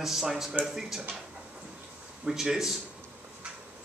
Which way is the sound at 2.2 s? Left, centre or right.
Centre.